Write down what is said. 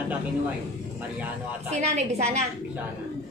Ata kinuha eh. Mariano ata. Si Nanay Bisana. Bisana.